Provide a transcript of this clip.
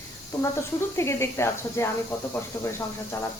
তোমরা তো শুরুর থেকে দেখতে আছো যে আমি কত কষ্ট করে সংসার চালাচ্ছি।